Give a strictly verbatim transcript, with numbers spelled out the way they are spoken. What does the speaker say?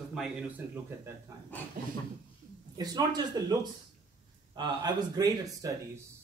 Of my innocent look at that time. It's not just the looks. Uh, I was great at studies.